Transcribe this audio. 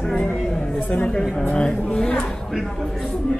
Alright.